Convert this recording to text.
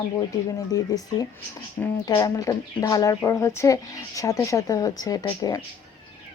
ওই টিফিনে দিয়ে দিছি। ক্যারামেলটা ঢালার পর হচ্ছে সাথে সাথে হচ্ছে এটাকে।